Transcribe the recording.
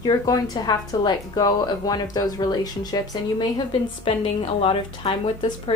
You're going to have to let go of one of those relationships, and you may have been spending a lot of time with this